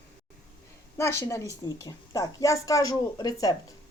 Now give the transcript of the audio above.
Наші налісники. Так, я скажу рецепт.